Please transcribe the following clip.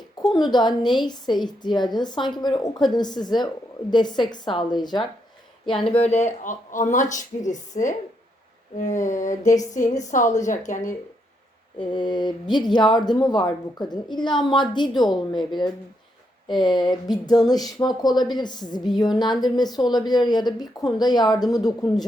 Konuda neyse ihtiyacınız, sanki böyle o kadın size destek sağlayacak. Yani böyle anaç birisi desteğini sağlayacak. Yani bir yardımı var bu kadın. İlla maddi de olmayabilir. Bir danışmak olabilir, sizi bir yönlendirmesi olabilir ya da bir konuda yardımı dokunacak.